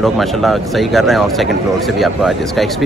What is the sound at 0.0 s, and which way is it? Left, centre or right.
Speech, centre.